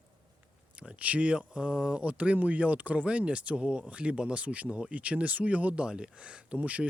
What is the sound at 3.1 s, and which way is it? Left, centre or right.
Speech, right.